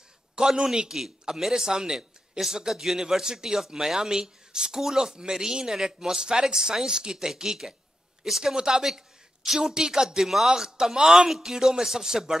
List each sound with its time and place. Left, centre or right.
0.5 s a man's voice: centre
8.5 s a man's voice: centre